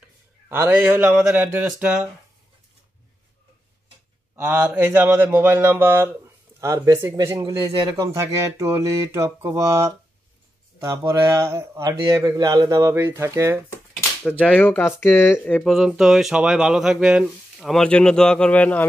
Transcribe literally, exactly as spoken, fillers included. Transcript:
আর এই হলো আমাদের অ্যাড্রেসটা, আর এই যে আমাদের মোবাইল নাম্বার। আর বেসিক মেশিনগুলি যে এরকম থাকে, trolley, top cover, তারপরে আরডিএফ, এগুলি আলাদাভাবেই থাকে। তো যাই হোক, আজকে এই পর্যন্ত। সবাই ভালো থাকবেন, আমার জন্য দোয়া করবেন। আমি।